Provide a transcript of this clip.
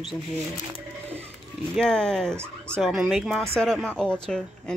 In here. Yes. So I'm gonna set up my altar and